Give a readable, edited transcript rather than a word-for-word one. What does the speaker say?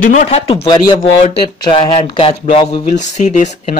Do not have to worry about a try and catch block. We will see this in